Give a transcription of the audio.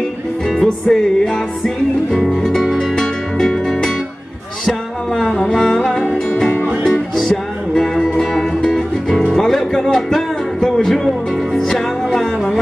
Você é assim. Xalalalala, xalala. Valeu, Canoatã, tamo junto. Xalalala.